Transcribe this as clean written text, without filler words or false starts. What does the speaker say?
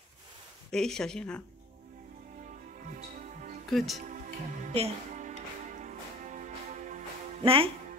哎，小心啊。Good. Yeah. 来。